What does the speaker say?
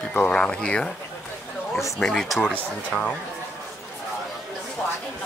People around here. It's mainly tourists in town.